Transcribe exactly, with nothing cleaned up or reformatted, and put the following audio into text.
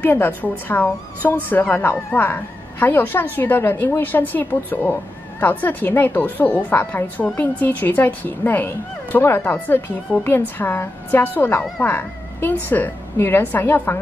变得粗糙、松弛和老化。还有肾虚的人，因为肾气不足，导致体内毒素无法排出并积聚在体内，从而导致皮肤变差，加速老化。因此，女人想要防